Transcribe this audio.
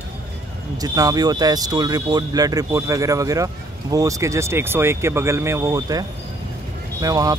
जितना भी होता है stool report, blood report वगैरह वगैरह, वो उसके जस्ट 101 के बगल में वो होता है। मैं वहाँ।